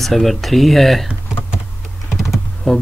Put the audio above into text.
अगर 3 है।